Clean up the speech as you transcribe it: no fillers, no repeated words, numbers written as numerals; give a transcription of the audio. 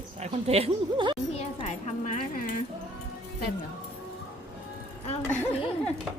สายคอนเทนต์ พี่สายธรรมะนะ เต้นเหรอ เอาจริง